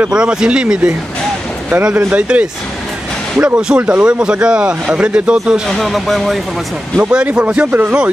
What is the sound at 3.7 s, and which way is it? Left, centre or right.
Speech, right.